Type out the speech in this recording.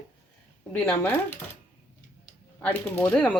இப்படி நம்ம அடிக்கும்போது நம்ம.